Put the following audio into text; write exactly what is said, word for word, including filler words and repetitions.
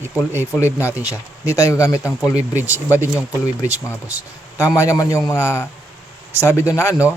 I-full, i-full wave natin siya. Hindi tayo gagamit ng full wave bridge. Iba din yung full wave bridge, mga boss. Tama naman yung mga sabi doon na ano,